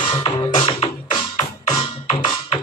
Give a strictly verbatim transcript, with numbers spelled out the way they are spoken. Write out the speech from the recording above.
(no speech)